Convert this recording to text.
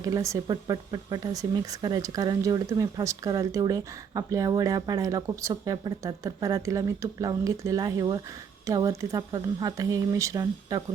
लागेल असे पटपट पटपट असे मिक्स करायचे, कारण जेवढे तुम्ही फास्ट कराल तेवढे आपल्या वड्या पाडायला खूप सोप्या पडतात. तर परातीला मी तूप लावून घेतलेलं आहे व त्यावरतीच आपण आता हे मिश्रण टाकून.